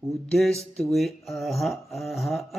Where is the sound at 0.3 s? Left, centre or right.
Centre.